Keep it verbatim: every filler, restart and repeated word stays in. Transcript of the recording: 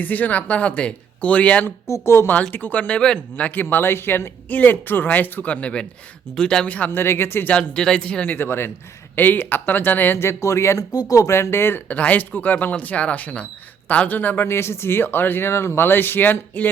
Decision আপনার হাতে। Korean কুকো multi cooker নেবেন নাকি Malaysian electro rice cooker নেবেন? দুইটা আমি সামনে রেখেছি, যার যেটা ইচ্ছে সেটা নিতে পারেন। এই আপনারা জানেন যে কোরিয়ান কুকো ব্র্যান্ডের রাইস কুকার বাংলাদেশে আর আসে না, তার জন্য আমরা নিয়ে এসেছি অরিজিনাল মালয়েশিয়ান।